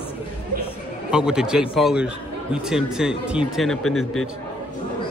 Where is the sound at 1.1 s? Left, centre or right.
Centre.